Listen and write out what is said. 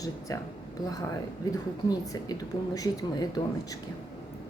Життя. Благаю, відгукніться і допоможіть моїй донечці.